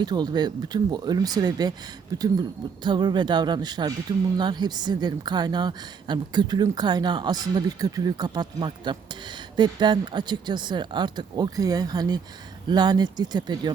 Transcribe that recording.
Oldu ve bütün bu ölüm sebebi, bütün bu tavır ve davranışlar, bütün bunlar hepsini dedim kaynağı, yani bu kötülüğün kaynağı aslında bir kötülüğü kapatmakta. Ve ben açıkçası artık o köye hani lanetli tepe diyorum.